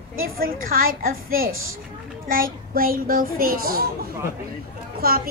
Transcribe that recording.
Different kind of fish, like rainbow fish, crappie.